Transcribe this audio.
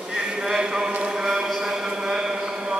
Qu'il mette en vos cœurs cette même joie.